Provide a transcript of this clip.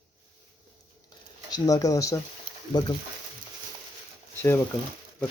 Şimdi arkadaşlar bakın. Şeye bakalım.